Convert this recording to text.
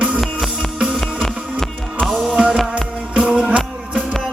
เอาอะไรทูลให้ทั้งนั้น